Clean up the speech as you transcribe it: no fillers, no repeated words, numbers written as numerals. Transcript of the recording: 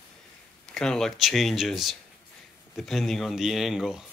Kind of like changes depending on the angle.